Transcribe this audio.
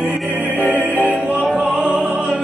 Walk on.